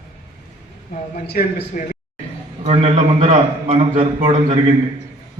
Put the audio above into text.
మంచిగా అనిపిస్తుంది. 2 నెలల ముందర మనం జరుపుకోవడం జరిగింది.